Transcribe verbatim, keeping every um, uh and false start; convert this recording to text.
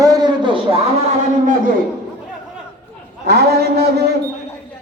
উদ্দেশ্যে আমার আলামিন মাঝি, আলামিন মাঝি।